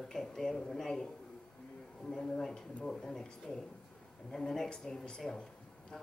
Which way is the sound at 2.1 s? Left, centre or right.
Centre.